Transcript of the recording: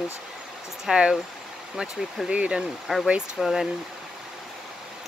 Just how much we pollute and are wasteful and.